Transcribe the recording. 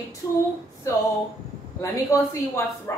Too, so let me go see what's wrong.